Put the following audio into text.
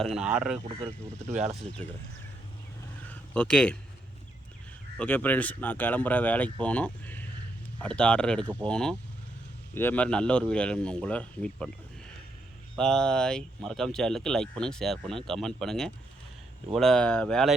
பாருங்க, நான் ஆர்டர் கொடுத்துட்டு வேலை செஞ்சுட்ருக்கிறேன். Okay okay friends, நான் கிளம்புறேன், வேலைக்கு போகணும், அடுத்த ஆர்டர் எடுக்க போகணும். இதே மாதிரி நல்ல ஒரு வீடியோவில் உங்களை மீட் பண்ணுறேன். பாய். மறக்காமல் சேனலுக்கு லைக் பண்ணுங்கள், ஷேர் பண்ணுங்கள், கமெண்ட் பண்ணுங்கள். இவ்வளோ வேலை.